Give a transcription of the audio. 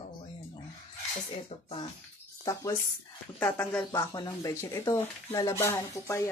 Oh, ayan oh. Tapos ito pa. Tapos, magtatanggal pa ako ng bedsheet. Ito, lalabahan ko pa yan.